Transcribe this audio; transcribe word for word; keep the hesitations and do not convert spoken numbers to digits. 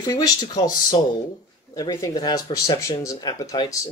If we wish to call soul everything that has perceptions and appetites.